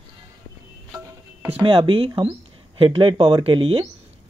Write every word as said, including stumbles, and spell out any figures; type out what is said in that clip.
इसमें अभी हम हेडलाइट पावर के लिए।